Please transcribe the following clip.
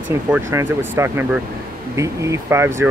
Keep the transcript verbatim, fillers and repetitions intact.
Ford Transit with stock number B E five zero.